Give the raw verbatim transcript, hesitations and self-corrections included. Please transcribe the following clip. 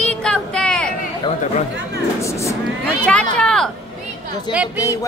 Pica usted. Pregúntale, pregúntale. Muchacho, Yo siento que es igual.